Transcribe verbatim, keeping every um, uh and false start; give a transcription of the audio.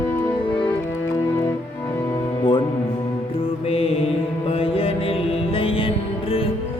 ஒன்றுமே பயனில்லை என்று.